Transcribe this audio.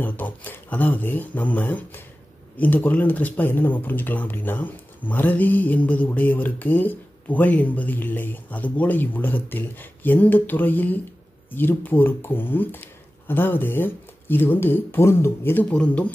அர்த்தம். அதாவது நம்ம இந்த குறளில் கிறிஸ்பாக என்ன நம்ம புரிஞ்சுக்கலாம் அப்படின்னா, மறதி என்பது உடையவருக்கு புகழ் என்பது இல்லை. அதுபோல இவ்வுலகத்தில் எந்த துறையில் இருப்போருக்கும், அதாவது இது வந்து பொருந்தும். எது பொருந்தும்?